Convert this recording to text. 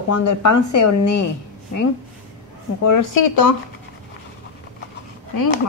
Cuando el pan se hornee, ¿ven? Un colorcito. ¿Ven?